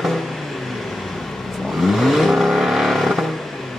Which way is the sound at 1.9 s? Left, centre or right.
Centre.